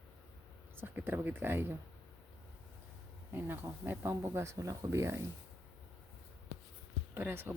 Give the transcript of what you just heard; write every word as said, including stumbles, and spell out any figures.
Sakit ra bagid kaayo. Ay nako, may pangbugas wala ko biyahe. Parehas ko.